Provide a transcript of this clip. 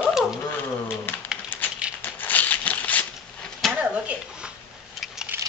Ooh. Hannah, look it.